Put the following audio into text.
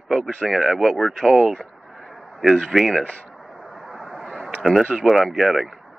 Focusing it at what we're told is Venus. And this is what I'm getting.